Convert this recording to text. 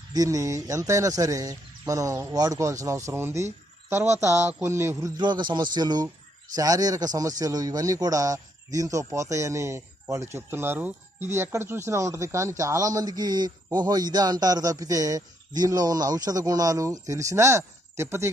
దీన్ని ఎంతైనా సరే మనం వాడుకోవాల్సిన అవసరం ఉంది. తర్వాత కొన్ని హృద్రోగ సమస్యలు, శారీరక సమస్యలు ఇవన్నీ కూడా దీంతో పోతాయని వాళ్ళు చెప్తున్నారు. ఇది ఎక్కడ చూసినా ఉంటుంది, కానీ చాలామందికి ఓహో ఇదా అంటారు తప్పితే దీనిలో ఉన్న ఔషధ గుణాలు తెలిసినా తిప్పతీగ.